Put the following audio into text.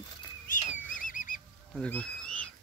देखो।